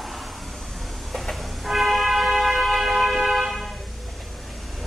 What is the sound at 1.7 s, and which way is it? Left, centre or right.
Vehicle, centre.